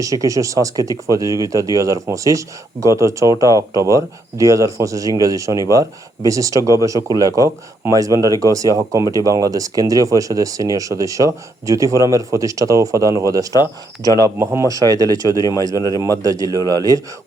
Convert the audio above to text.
শিশু কিশোর সাংস্কৃতিক প্রতিযোগিতা 2025 গত 4 অক্টোবর 2025 ইংরেজি শনিবার বিশিষ্ট গবেষক ও লেখক, মাইজভান্ডারী গাউসিয়া হক কমিটি বাংলাদেশ কেন্দ্রীয় পরিষদের সিনিয়র সদস্য, জ্যোতি ফোরামের প্রতিষ্ঠাতা ও প্রধান উপদেষ্টা জনাব মোহাম্মদ শাহিদ আলী চৌধুরী মাইজভান্ডারী মাদ্দাজিল্লুল আলীর।